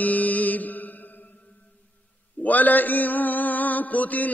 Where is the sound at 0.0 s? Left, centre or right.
Left.